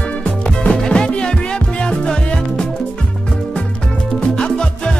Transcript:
Ɛnɛ deɛ wie pia tɔyɛ akɔtɔ.